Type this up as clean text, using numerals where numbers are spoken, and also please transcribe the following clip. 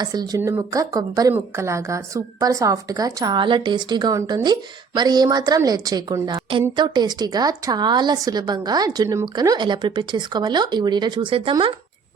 అసలు జున్ను ముక్క కొబ్బరి ముక్కలాగా సూపర్ సాఫ్ట్గా చాలా టేస్టీగా ఉంటుంది. మరి ఏమాత్రం లేట్ చేయకుండా ఎంతో టేస్టీగా చాలా సులభంగా జున్ను ముక్కను ఎలా ప్రిపేర్ చేసుకోవాలో ఈ వీడియోలో చూసేద్దామా?